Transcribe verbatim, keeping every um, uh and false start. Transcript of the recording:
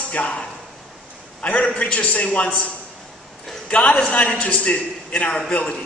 God. I heard a preacher say once, God is not interested in our ability.